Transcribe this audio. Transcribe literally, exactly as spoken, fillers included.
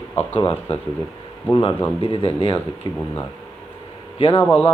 Akıl hastasıdır. Bunlardan biri de ne yazık ki bunlar. Cenab-ı Allah.